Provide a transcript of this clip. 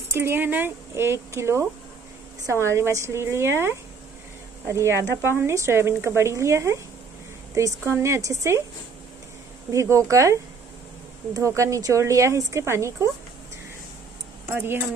इसके लिए है ना 1 किलो संवारी मछली लिया है और ये आधा पाव हमने सोयाबीन का बड़ी लिया है। तो इसको हमने अच्छे से भिगोकर धोकर निचोड़ लिया है इसके पानी को। और ये हम।